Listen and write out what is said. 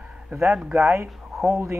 That guy holding.